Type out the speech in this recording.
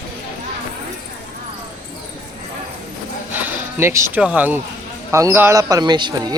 Next Angala Parameshwari.